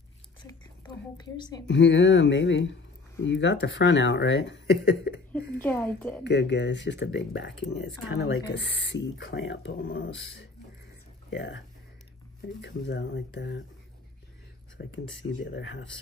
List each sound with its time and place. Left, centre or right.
0.4 s whispering: centre
1.7 s speech: left
5.6 s a woman's voice: centre
6.2 s speech: left
14.8 s speech: left